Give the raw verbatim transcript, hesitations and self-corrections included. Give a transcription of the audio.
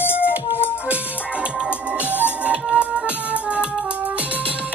(no speech)